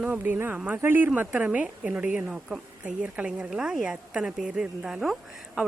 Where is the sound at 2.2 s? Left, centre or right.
Centre.